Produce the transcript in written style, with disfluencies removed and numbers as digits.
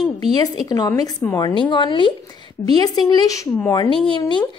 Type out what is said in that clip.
BS Economics morning only, BS English morning evening.